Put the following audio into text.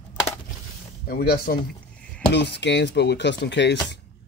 And we got some loose games, but with custom case.